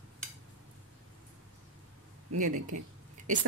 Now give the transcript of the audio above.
ये देखें, इस।